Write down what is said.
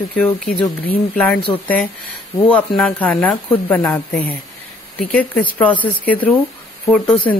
चुके हो कि जो ग्रीन प्लांट्स होते हैं वो अपना खाना खुद बनाते हैं, ठीक है, किस प्रोसेस के थ्रू? फोटोसिंथेसिस।